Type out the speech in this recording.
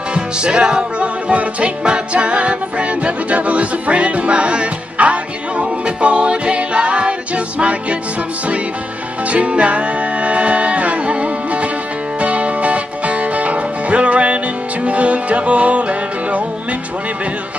Said I'll run, but I'll take my time. A friend of the devil is a friend of mine. I get home before daylight, I just might get some sleep tonight. Well, I ran into the devil and he loaned me 20 bills.